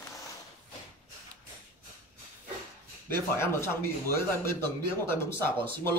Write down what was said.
Bên phải em được trang bị với bên tầng đĩa một tay bấm xả của Shimano.